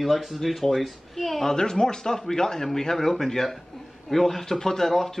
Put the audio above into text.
He likes his new toys. Yay. There's more stuff we got him we haven't opened yet. We will have to put that off to